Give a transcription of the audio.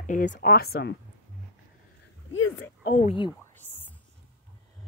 Is awesome. Is it? Oh, you are.